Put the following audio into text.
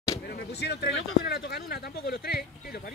Pero me pusieron tres locos que no la tocan una tampoco los tres. ¿Qué lo parió?